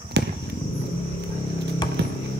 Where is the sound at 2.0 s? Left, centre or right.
Right.